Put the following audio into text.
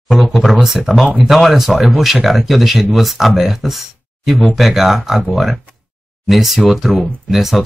colocou para você, tá bom? Então, olha só, eu vou chegar aqui, eu deixei duas abertas e vou pegar agora nessa outra